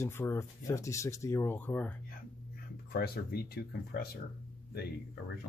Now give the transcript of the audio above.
For a 50, 60-year-old car. Yeah. Chrysler V2 compressor, the original.